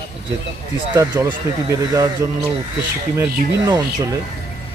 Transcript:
যে তিস্তার জলস্ফীতি বেড়ে যাওয়ার জন্য উত্তর সিকিমের বিভিন্ন অঞ্চলে।